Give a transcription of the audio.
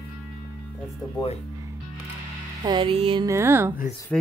That's the boy. How do you know? His face.